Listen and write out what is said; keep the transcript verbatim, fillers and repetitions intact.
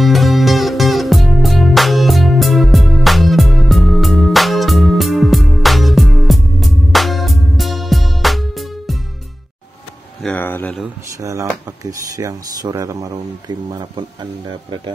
Ya, lalu selamat pagi, siang, sore, atau malam dimanapun Anda berada.